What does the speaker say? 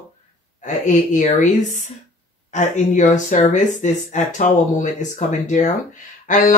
A Aries, in your service, this Tower moment is coming down. I